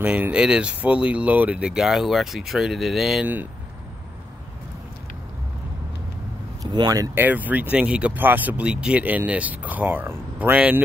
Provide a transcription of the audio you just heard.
I mean, it is fully loaded. The guy who actually traded it in wanted everything he could possibly get in this car. Brand new.